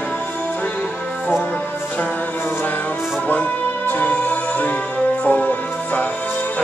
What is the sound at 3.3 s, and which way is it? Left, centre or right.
Music, left.